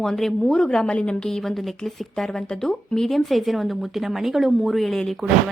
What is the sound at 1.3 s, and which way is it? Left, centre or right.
A woman's voice, centre.